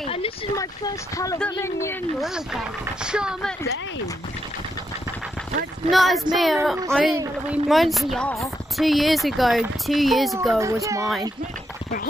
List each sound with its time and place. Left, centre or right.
0.1 s a sound: left
1.1 s speech: centre
2.1 s speech: centre
5.9 s speech: centre
10.6 s a child's voice: centre